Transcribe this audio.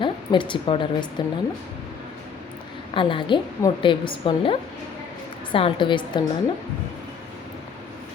మిర్చి పౌడర్ వేస్తున్నాను. అలాగే 3 టేబుల్ స్పూన్ల సాల్ట్ వేస్తున్నాను.